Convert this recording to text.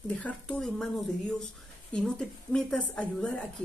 Dejar todo en manos de Dios y no te metas a ayudar a quien.